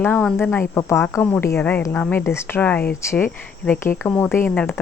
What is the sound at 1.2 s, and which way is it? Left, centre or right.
Speech, left.